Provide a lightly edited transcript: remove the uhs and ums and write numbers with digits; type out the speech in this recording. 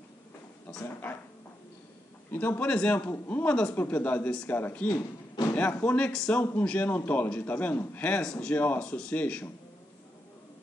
Tá certo? Ai. Então, por exemplo, uma das propriedades desse cara aqui é a conexão com Gene Ontology, tá vendo? Has GO Association.